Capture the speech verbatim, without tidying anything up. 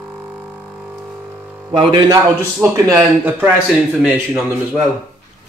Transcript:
While we're doing that, I'll just look at um, the pricing information on them as well.